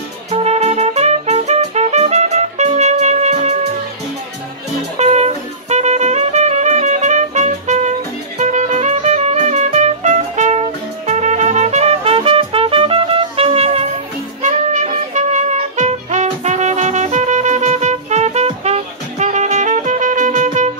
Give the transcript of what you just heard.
(no speech)